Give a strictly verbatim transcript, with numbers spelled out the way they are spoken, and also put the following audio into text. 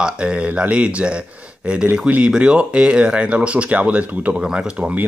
eh, la legge eh, dell'equilibrio e eh, renderlo suo schiavo del tutto, perché ormai questo bambino